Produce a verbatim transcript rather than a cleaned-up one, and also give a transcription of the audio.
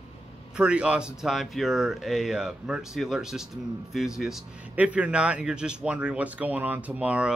Pretty awesome time if you're a uh, emergency alert system enthusiast. If you're not and you're just wondering what's going on tomorrow,